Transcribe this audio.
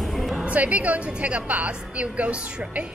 So if you're going to take a bus, you go straight.